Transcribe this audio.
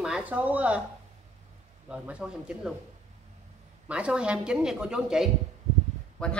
Mã số rồi mã số 29 luôn. Mã số 29 nha cô chú anh chị. Hoành.